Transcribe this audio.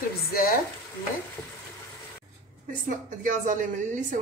بزاف. Ad geɣ aẓalim lli.